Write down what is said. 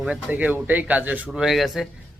ঘুমের থেকে উঠেই কাজে শুরু হয়ে গেছে।